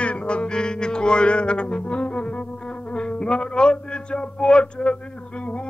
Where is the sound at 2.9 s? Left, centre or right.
Left.